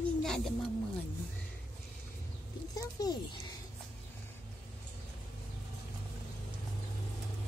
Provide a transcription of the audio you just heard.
Nada, mamãe. Deixa eu ver.